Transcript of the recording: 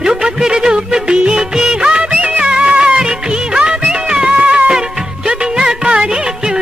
রূপসীর রূপ দিয়ে কি হবে আর, কি হবে আর, যদি না করে কেউ।